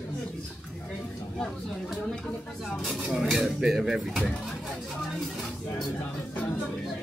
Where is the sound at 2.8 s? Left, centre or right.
Centre.